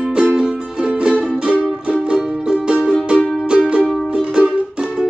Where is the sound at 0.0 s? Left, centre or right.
Centre.